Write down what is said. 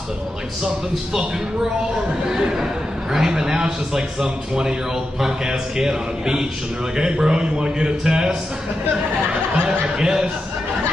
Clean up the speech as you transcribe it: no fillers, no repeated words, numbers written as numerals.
Like, something's fucking wrong. Right? But now it's just like some 20-year-old punk-ass kid on a beach, and they're like, hey, bro, you want to get a test? Fuck, I guess.